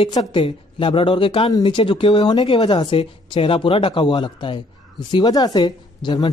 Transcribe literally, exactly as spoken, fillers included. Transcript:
देख सकते हैं लैब्राडोर के कान नीचे झुके हुए होने की वजह से चेहरा पूरा ढका हुआ लगता है। इसी वजह से जर्मन।